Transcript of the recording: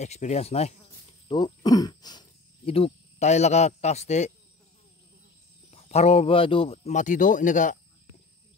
Experience nai. To etu tai laga ghas te pharo para etu mati toh eneka.